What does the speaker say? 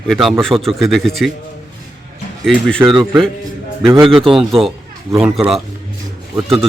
এটা আমরা স্বচক্ষে দেখেছি। এই বিষয়ের উপরে বিভাগীয় তদন্ত গ্রহণ করা অত্যন্ত।